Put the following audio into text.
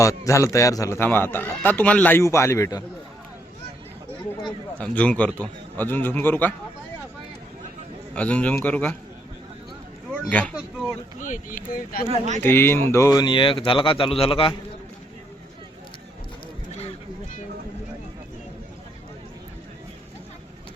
झालं, तयार झालं. थांबा, आता आता तुम्हाला लाईव्ह पाहायला भेटल. झूम करतो. अजून झूम करू का? अजून झूम करू का? घ्या. 3, 2, 1. झालं का? चालू झालं का?